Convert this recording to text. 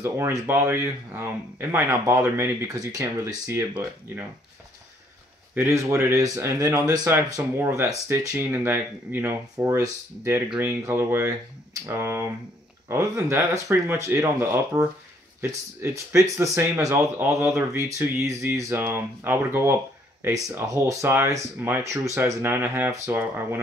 The orange bother you? It might not bother many because you can't really see it, but you know, it is what it is. And then on this side, some more of that stitching and that, you know, forest dead green colorway. Other than that, that's pretty much it on the upper. It fits the same as all the other V2 Yeezys. I would go up a whole size. My true size is 9.5, so I went